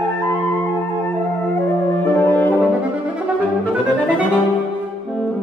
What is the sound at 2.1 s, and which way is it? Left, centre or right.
French horn, left.